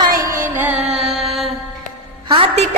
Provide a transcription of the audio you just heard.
हाती.